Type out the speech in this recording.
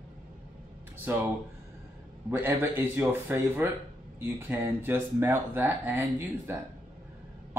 So whatever is your favorite, you can just melt that and use that.